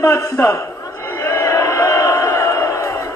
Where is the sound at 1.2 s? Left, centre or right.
Left.